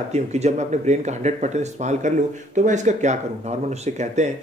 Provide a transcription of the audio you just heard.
हूँ कि जब मैं अपने ब्रेन का 100% इस्तेमाल कर लूँ तो मैं इसका क्या करूँ। नॉर्मन उससे कहते हैं।